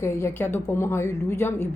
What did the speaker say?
Як я допомагаю людям і.